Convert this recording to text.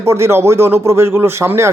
পর দিন অবৈধ অনুপ্রবেশগুলো সামনে।